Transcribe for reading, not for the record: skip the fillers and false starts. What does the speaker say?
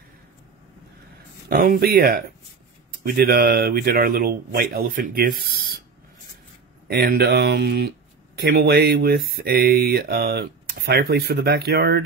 But yeah, we did our little white elephant gifts, and came away with a fireplace for the backyard.